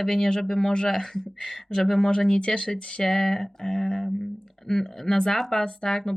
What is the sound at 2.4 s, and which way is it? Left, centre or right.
Speech, left.